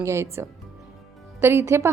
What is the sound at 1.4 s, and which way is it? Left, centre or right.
Speech, right.